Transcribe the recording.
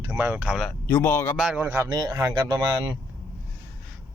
ถึงบ้านคนขับแล้ว อยู่บ่อกับบ้านคนขับนี่ห่างกันประมาณ